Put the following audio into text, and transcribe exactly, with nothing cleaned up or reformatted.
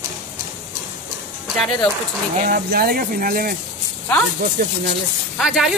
जाने दो, कुछ नहीं कहना। आप जा रहे क्या फिनाले में? हाँ, बिग बॉस के फिनाले। हाँ जा रही।